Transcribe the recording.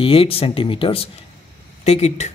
8 centimeters. Take it.